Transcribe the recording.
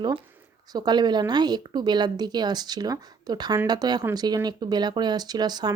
সকালবেলা না, একটু বেলার দিকে আসছিল। তো ঠান্ডা তো এখন, সেই জন্য একটু বেলা করে আসছিলো। আর।